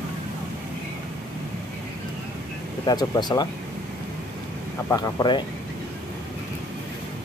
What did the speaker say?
Kita coba selah, apakah perek?